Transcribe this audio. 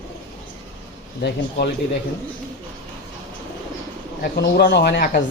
দেখেন কোয়ালিটি দেখেন, এখন উড়ানো হয়নি আকাশ।